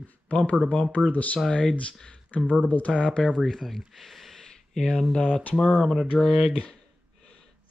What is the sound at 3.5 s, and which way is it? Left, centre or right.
Speech, centre.